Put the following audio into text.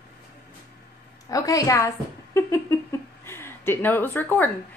Okay, guys. Didn't know it was recording.